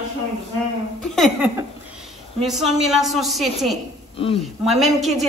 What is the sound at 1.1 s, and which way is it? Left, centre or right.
A man's voice, centre.